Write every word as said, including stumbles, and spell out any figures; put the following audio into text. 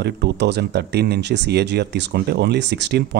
Two thousand thirteen నుంచి CAGR తీసుకుంటే only sixteen.